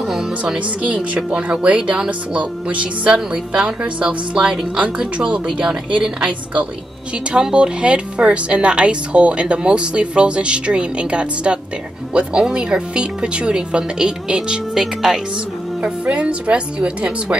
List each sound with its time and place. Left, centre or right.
0.0 s speech: centre
1.1 s a woman's voice: right; by 15.1 s centre
15.8 s speech: right